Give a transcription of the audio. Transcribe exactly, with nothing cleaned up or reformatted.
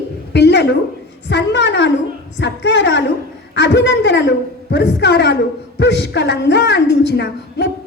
పిల్లలు సన్మానాలు, సత్కారాలు, అభినందనలు, పురస్కారాలు పుష్కలంగా అందించిన.